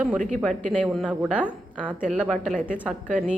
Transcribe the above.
మురికి పట్టినవి ఉన్నా కూడా ఆ తెల్ల బట్టలు అయితే చక్కని.